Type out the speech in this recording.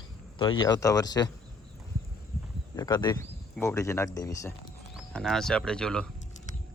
તો એ આવતા વર્ષે એકાદી બોવડી જે નાખી દેવી છે. અને આ છે આપણે જો લો.